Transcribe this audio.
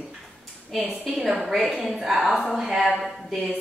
And speaking of Redkens, I also have this